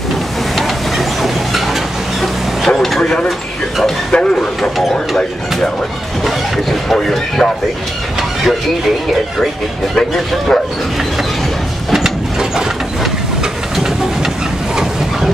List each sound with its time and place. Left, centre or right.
0.6 s train: centre
3.0 s speech: centre
3.3 s a sound: centre
4.1 s a sound: centre
6.2 s speech: centre
8.2 s speech: centre
9.9 s speech: centre
11.9 s a sound: centre
13.7 s steam: centre